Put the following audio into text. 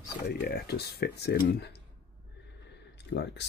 So yeah, just fits in like